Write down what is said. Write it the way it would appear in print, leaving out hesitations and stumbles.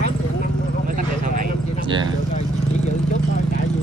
Mới tách ra sau này. Dạ.